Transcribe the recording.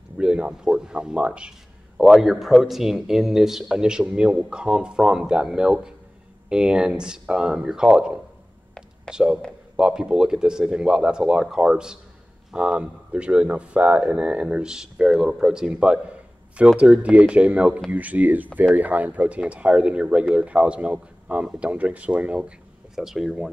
Really not important how much. A lot of your protein in this initial meal will come from that milk and your collagen. So a lot of people look at this and they think, wow, that's a lot of carbs. There's really no fat in it and there's very little protein. But filtered DHA milk usually is very high in protein. It's higher than your regular cow's milk. Don't drink soy milk if that's what you're wondering.